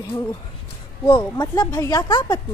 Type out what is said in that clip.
हूँ। वो मतलब भैया का पत्नी।